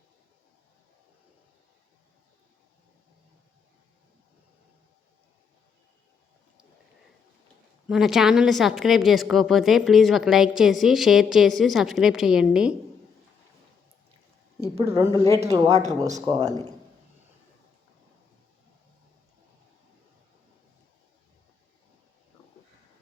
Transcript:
మన ఛానల్ని సబ్స్క్రైబ్ చేసుకోకపోతే ప్లీజ్ ఒక లైక్ చేసి, షేర్ చేసి, సబ్స్క్రైబ్ చేయండి. ఇప్పుడు 2 లీటర్లు వాటర్ పోసుకోవాలి.